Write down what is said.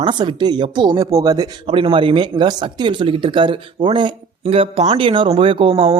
மனசை விட்டு எப்பவுமே போகாது அப்படின்னு மாதிரியுமே இங்க சக்திவேல் சொல்லிக்கிட்டு இருக்காரு. உடனே இங்க பாண்டியனும் ரொம்பவே கோவமாவும்.